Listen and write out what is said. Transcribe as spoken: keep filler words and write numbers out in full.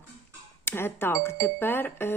Так, тепер.